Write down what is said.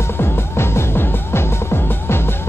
(no speech)